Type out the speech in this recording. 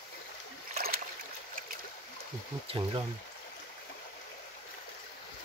Muab cheem zoj.